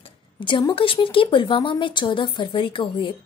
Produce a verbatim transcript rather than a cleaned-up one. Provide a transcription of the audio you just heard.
जम्मू कश्मीर के पुलवामा में चौदह फरवरी को हुए।